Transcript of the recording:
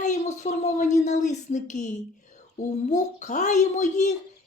Сформовані налисники, вмокаємо їх.